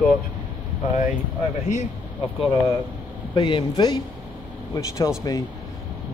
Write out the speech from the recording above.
Got over here, I've got a BMV, which tells me